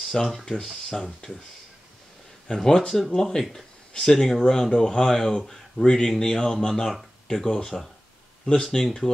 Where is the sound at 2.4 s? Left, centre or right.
Centre.